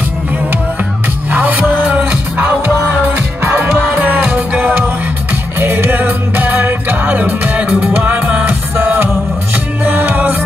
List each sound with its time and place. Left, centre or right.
1.3 s music: right
5.6 s music: right